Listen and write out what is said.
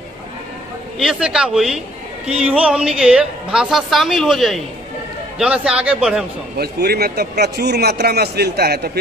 ऐसे का होई कि इहो हमनी के भाषा शामिल हो जाई, जौना से आगे बढ़े हम सब। भोजपुरी में तो प्रचुर मात्रा में अश्लीलता है, तो फिर।